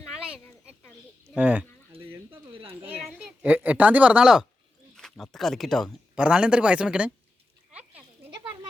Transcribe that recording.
8-ാം തീയതി പിറന്നാളോ? അത് കലക്കിട്ടോ. പിറന്നാളിന് എന്തൊരു പായസം വെക്കണേ? നിന്റെ.